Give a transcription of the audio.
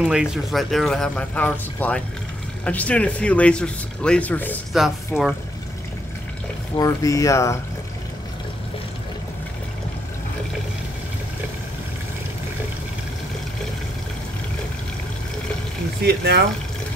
Lasers right there. I have my power supply. I'm just doing a few laser stuff for the can you see it now?